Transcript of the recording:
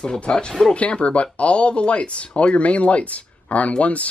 Little touch, little camper, but all the lights, all your main lights are on one